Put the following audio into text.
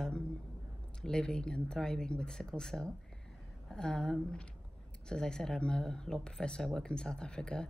Living and thriving with sickle cell. So as I said, I'm a law professor. I work in South Africa.